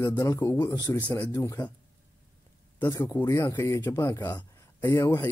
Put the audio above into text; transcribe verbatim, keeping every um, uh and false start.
Dalalka ugu cunsurisan adduunka. Dadka Kuuriyaanka iyo Jabaanka ah ayaa waxay.